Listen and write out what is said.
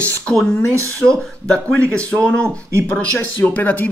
Sconnesso da quelli che sono i processi operativi.